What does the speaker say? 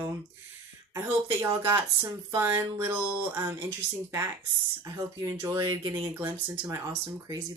I hope that y'all got some fun little interesting facts. I hope you enjoyed getting a glimpse into my awesome, crazy